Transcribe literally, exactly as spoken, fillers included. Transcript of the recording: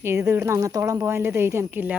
ഇത് ഇവിടുന്ന് അങ്ങത്തോളം പോകാനുള്ള ധൈര്യം എനിക്കില്ല.